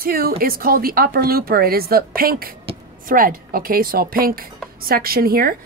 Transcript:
Two is called the upper looper. It is the pink thread, okay, so pink section here.